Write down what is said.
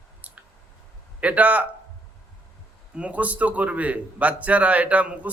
এটা মুখস্থ করবে বাচ্চারা, এটা মুখস্থ।